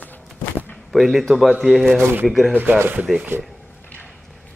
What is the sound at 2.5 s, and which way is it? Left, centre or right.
Speech, right.